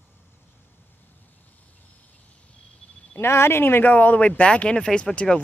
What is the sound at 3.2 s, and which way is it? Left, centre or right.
Speech, left.